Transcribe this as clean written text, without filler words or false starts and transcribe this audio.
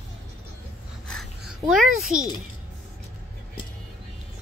Where is he?